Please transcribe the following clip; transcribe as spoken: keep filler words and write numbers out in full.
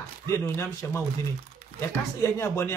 de anuonyam hyɛ ma wo dini. Yɛka sɛ yɛnyɛ bɔne.